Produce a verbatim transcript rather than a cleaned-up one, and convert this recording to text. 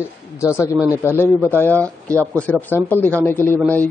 जैसा कि मैंने पहले भी बताया कि आपको सिर्फ सैंपल दिखाने के लिए बनाई।